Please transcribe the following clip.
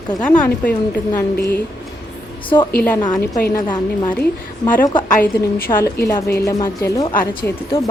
చక్కగా నానిపోయి ఉంటుందండి. సో ఇలా నానిపోయిన దాన్ని మరి మరొక 5 నిమిషాలు ఇలా వేళ్ళ మధ్యలో అరచేతితో.